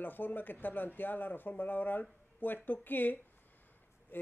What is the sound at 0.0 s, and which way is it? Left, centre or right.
Speech, left.